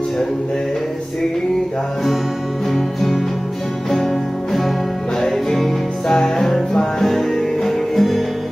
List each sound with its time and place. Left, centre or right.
2.7 s music: centre